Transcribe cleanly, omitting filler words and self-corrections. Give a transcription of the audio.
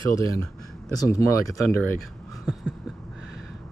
Filled in. This one's more like a Thunderegg.